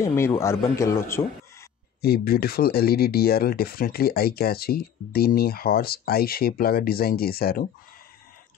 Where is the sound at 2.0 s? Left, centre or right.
Left.